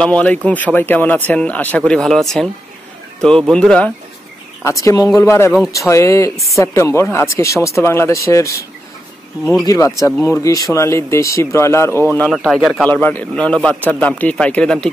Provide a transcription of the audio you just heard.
আসসালামু আলাইকুম, সবাই কেমন আছেন? আশা করি ভালো আছেন। তো বন্ধুরা, আজকে মঙ্গলবার এবং 6 সেপ্টেম্বর। আজকে সমস্ত বাংলাদেশের মুরগির বাচ্চা, মুরগি, সোনালী, দেশি, ব্রয়লার ও অন্যান্য tiger, colour bird, অন্যান্য বাচ্চার দামটি, পাইকারি দামটি।